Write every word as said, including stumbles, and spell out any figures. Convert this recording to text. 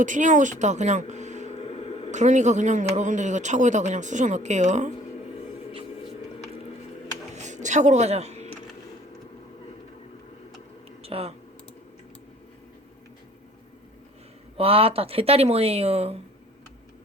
튜닝하고 싶다. 그냥 그러니까 그냥 여러분들 이거 차고에다 그냥 쑤셔 넣을게요. 차고로 가자. 자, 와따 대다리 머네요.